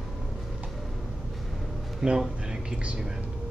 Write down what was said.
No, and it kicks you in.